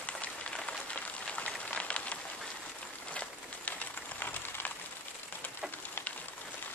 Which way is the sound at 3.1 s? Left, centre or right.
Left.